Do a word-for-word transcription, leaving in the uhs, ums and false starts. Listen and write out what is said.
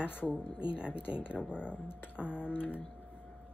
Food mean everything in the world. Um.